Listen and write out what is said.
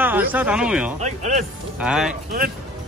明日頼むよ。はい、あれです。はい。